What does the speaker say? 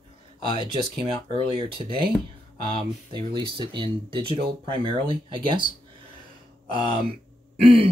It just came out earlier today. They released it in digital primarily, I guess.